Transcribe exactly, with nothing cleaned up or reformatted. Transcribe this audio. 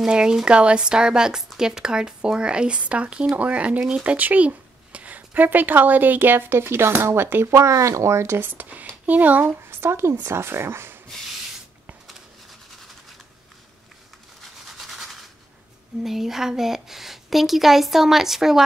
There you go, a Starbucks gift card for a stocking or underneath a tree. Perfect holiday gift if you don't know what they want or just, you know, stocking stuffer. And there you have it. Thank you guys so much for watching.